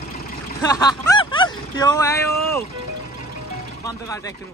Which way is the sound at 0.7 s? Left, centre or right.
Centre.